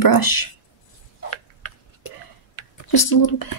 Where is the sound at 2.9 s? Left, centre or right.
Left.